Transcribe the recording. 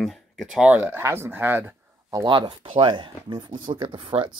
Guitar that hasn't had a lot of play. I mean, let's look at the frets.